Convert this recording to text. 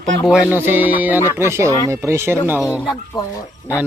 Itong buhay no si Nanay Pressure, oh, may pressure na oh. Ilag ko. Yan.